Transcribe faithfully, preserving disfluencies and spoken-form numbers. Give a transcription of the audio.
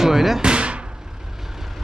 Böyle.